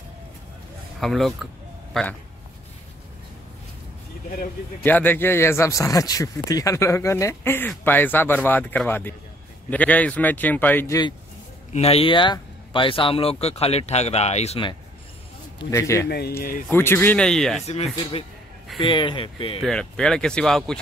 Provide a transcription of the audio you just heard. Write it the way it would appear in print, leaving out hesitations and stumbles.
हम लोग क्या देखिए, ये सब सारा छुप दिया लोगों ने, पैसा बर्बाद करवा दिया। देखिए इसमें चिंपैंजी नहीं है, पैसा हम लोग को खाली ठग रहा है इसमें। देखिए नहीं है, कुछ भी नहीं है इसमें, सिर्फ पेड़ है, पेड़ पेड़ के सिवा कुछ।